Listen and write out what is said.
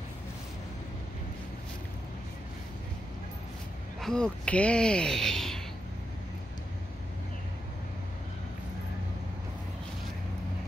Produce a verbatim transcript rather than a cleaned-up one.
Okay.